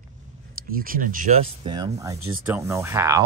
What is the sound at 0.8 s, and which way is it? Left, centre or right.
Speech, right.